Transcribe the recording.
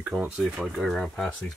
You can't see if I go around past these.